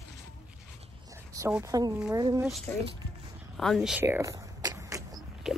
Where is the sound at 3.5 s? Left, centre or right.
Centre.